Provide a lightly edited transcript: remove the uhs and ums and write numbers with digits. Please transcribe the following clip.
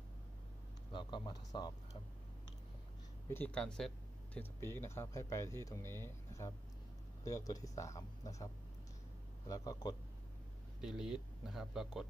เราก็มาทดสอบนะครับ วิธีการเซต TeamSpeak นะครับ ให้ไปที่ตรงนี้นะครับ เลือกตัวที่ 3 นะครับ แล้วก็กด delete นะครับ แล้วกด